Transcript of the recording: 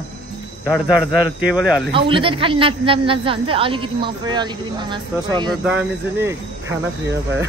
धड धड धड टेबलै हल्ले। उसले त खालि नाच नाच नाच भन्छ, अलिकति म पऱ्यो, अलिकति म नाच्नु। त्यसो दामी चाहिँ नि खाना फ्रीमा पायो।